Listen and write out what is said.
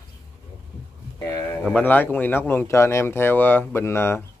Rồi bánh lái cũng inox luôn cho anh em theo bình.